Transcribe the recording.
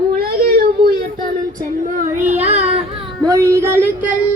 உலகிலும் உயர்த்தனும் செம்மொழியா மொழிகளுக்கெல்லாம்.